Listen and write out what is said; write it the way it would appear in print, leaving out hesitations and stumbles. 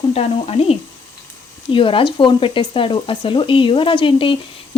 అని యువరాజ్ ఫోన్ పెట్టేస్తాడు. అసలు ఈ యువరాజ్ ఏంటి?